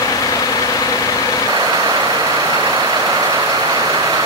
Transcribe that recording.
(no speech)